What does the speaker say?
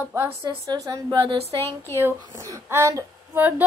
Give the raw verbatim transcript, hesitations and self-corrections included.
Us, sisters and brothers. Thank you. And for